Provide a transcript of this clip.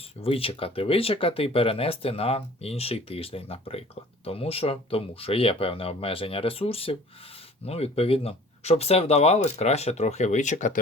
Вичекати, вичекати і перенести на інший тиждень, наприклад. Тому що є певне обмеження ресурсів. Ну, відповідно, щоб все вдавалось, краще трохи вичекати.